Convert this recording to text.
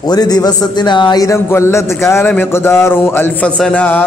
ഒരു ദിവസത്തിന് 1000 കൊല്ലത്ത് കാന മിഖ്ദാറു അൽഫസന.